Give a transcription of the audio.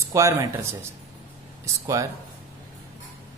Square matrices, square.